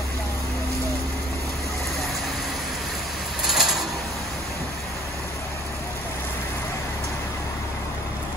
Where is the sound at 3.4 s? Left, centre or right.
Centre.